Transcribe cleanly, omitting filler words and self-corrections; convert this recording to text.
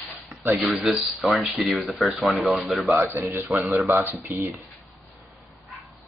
Like, it was this orange kitty was the first one to go in the litter box, and it just went in the litter box and peed.